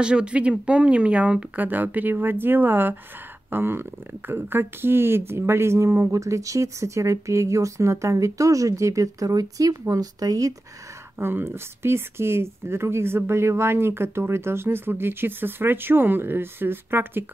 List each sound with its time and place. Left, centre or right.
0.0 s speech: centre; by 10.5 s right
11.1 s speech: right